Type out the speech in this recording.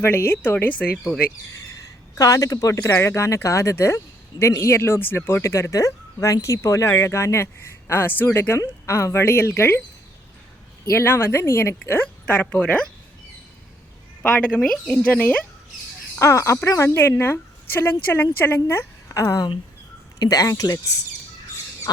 வளையே தோடே செவிப்பூவே. காதுக்கு போட்டுக்கிற அழகான காதுது, தென் இயர் லோப்ஸில் போட்டுக்கிறது, வங்கி போல் அழகான சூடகம், வளையல்கள் எல்லாம் வந்து நீ எனக்கு தரப்போகிற. பாடகமே என்றனைய. அப்புறம் வந்து என்ன, சலங் சலங் சலங்னு இந்த ஆங்க்லெட்ஸ்.